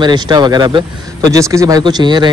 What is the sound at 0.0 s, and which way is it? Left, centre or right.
A man's voice, centre.